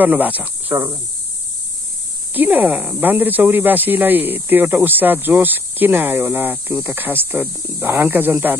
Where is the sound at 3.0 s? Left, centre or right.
Right.